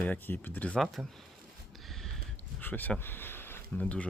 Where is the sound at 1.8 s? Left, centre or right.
Centre.